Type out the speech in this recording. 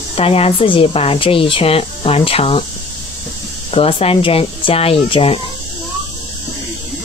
大家自己把这一圈完成，隔3针加1针。